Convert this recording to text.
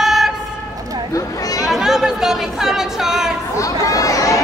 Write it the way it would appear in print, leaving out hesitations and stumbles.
Our numbers gonna be coming charts.